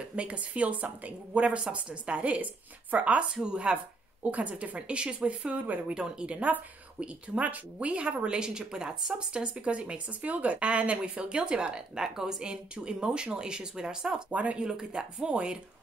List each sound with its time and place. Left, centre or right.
0.1 s speech: right
3.4 s speech: right
3.7 s speech: right
5.9 s speech: right
7.0 s speech: right; by 14.2 s centre
14.3 s speech: right
14.6 s speech: right